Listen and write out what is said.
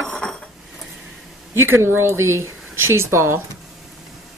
You can roll the cheese ball.